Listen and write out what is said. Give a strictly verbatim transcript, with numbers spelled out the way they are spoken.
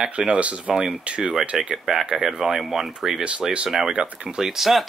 Actually, no, this is volume two. I take it back. I had volume one previously, so now we got the complete set.